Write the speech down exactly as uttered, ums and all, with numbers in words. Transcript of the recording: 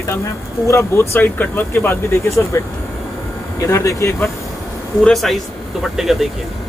Item है पूरा both side cutwork के बाद भी देखिए सर विड्थ, इधर देखिए एक बार पूरे साइज दुपट्टे का देखिए।